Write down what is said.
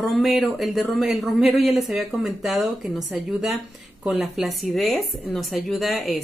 Romero, el romero ya les había comentado que nos ayuda con la flacidez, nos ayuda